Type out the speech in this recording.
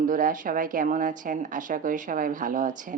বন্ধুরা, সবাই কেমন আছেন? আশা করি সবাই ভালো আছেন।